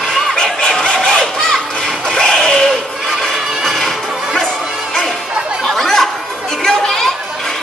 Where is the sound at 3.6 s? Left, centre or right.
Centre.